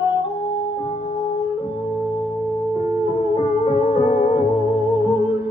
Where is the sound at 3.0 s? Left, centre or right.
Left.